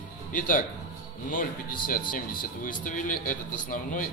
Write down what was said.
Итак, 0,50-70 выставили, этот основной.